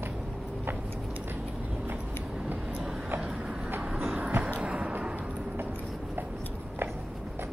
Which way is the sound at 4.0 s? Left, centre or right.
Right.